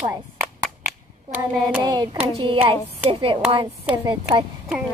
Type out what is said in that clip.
Twice. Lemonade, crunchy ice, sip it once, sip it twice. Turn.